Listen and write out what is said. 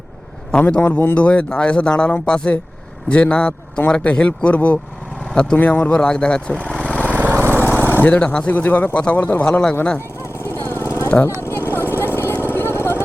আমি তোমার বন্ধু হয়ে এসে দাঁড়ালাম পাশে যে না তোমার একটা হেল্প করব, আর তুমি আমার উপর রাগ দেখাচ্ছ। যেহেতু একটা হাসি খুশিভাবে কথা বলো তাহলে ভালো লাগবে না? তাহলে? আপনি একটা অচেনা ছেলে, তো কিভাবে কথা?